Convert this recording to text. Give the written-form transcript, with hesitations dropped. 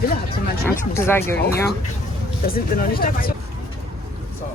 Yani çok güzel görünüyor. Da sind wir noch nicht dazu.